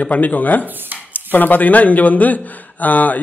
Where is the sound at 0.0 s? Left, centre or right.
Left.